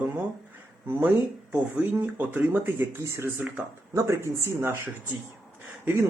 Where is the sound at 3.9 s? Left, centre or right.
Right.